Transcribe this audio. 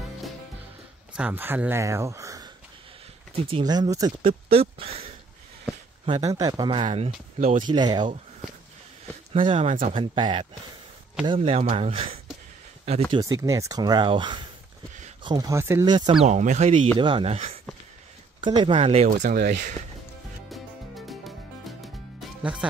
3,000 แล้ว จริงๆ เริ่มรู้สึกตึ๊บๆ มาตั้งแต่ประมาณโลที่แล้ว น่าจะประมาณ 2,800 เริ่มแล้วมั้ง altitude sickness ของเรา คงเพราะเส้นเลือดสมองไม่ค่อยดีหรือเปล่านะ ก็เลยมาเร็วจังเลย รักษา